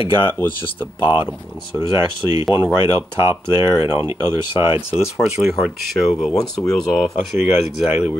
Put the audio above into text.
I got was just the bottom one. So there's actually one right up top there and on the other side. So this part's really hard to show, but once the wheel's off, I'll show you guys exactly where